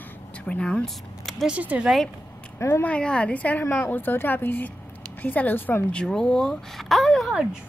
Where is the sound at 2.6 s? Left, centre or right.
Left.